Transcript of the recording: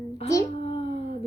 Ah.